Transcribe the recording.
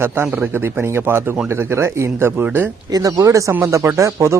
தான் இருக்குது. இப்போ நீங்கள் பார்த்து கொண்டிருக்கிற இந்த வீடு. இந்த வீடு சம்பந்தப்பட்ட பொது